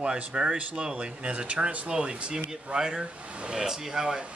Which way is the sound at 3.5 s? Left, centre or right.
Centre.